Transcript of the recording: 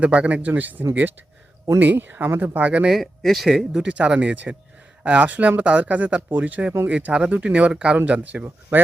বাগানে একজন এসেছেন গেস্ট, উনি আমাদের বাগানে এসে দুটি চারা নিয়েছেন। আসলে আমরা তাদের কাছে তার পরিচয় এবং এই চারা দুটি নেওয়ার কারণ জানতে চাইবো। ভাই।